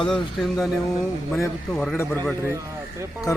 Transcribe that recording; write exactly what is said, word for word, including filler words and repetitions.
ದೃಷ್ಟಿಯಿಂದ ನೀವು ಮನೆ ಬಿಟ್ಟು ಹೊರಗಡೆ ಬರಬೇಡ್ರಿ.